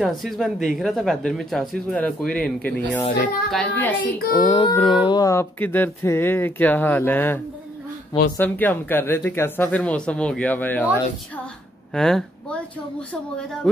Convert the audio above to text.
Chances मैंने देख रहा था वेदर में चांसेस वगैरह कोई रेन के नहीं आ रहे। कल भी ऐसी। ओ ब्रो आप किधर थे, क्या हाल है? मौसम क्या हम कर रहे थे, कैसा फिर मौसम हो गया भाई यार? बहुत अच्छा हैं, बहुत अच्छा मौसम हो गया था।